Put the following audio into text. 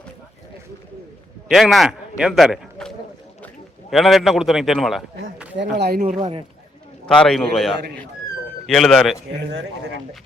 ஏங்கண்ணா, எந்த தாரு என்ன ரேட்னா கொடுத்துறீங்க தேன்மலை? தேன்மலை 500 ரூவா ரேட். தார் 500 ரூவாயா? 7 தாரு.